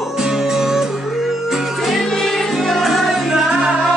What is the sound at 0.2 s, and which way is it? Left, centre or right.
Music, centre.